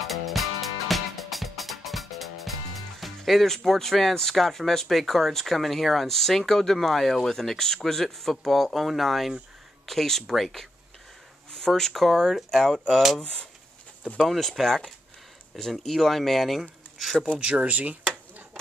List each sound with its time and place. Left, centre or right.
0.0 s music: centre
3.0 s speech: centre
13.2 s speech: left
14.2 s speech: centre
17.4 s speech: right
17.6 s speech: right